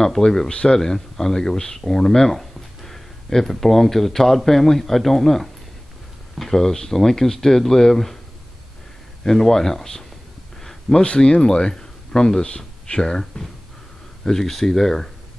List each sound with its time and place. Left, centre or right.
0.0 s speech: centre
0.5 s speech: left
0.7 s speech: centre
9.2 s speech: centre
10.6 s a sound: centre
11.0 s speech: left
14.2 s speech: centre